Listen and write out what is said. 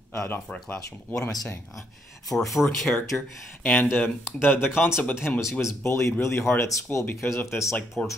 Not for a classroom. What am I saying? For a character. And the concept with him was he was bullied really hard at school because of this like